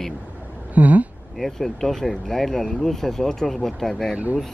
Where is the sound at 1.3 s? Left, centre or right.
Centre.